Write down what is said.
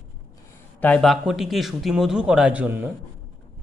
তাই বাক্যটিকে শ্রুতিমধুর করার জন্য।